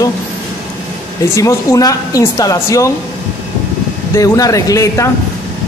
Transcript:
Hicimos una instalación de una regleta.